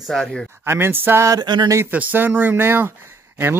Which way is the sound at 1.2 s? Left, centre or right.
Right.